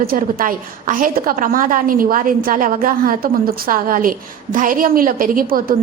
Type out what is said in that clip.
జరుగుతాయి. అహేతుక ప్రమాదాన్ని నివారించాలి. అవగాహనతో ముందుకు సాగాలి. ధైర్యం మీలో పెరిగిపోతుంది.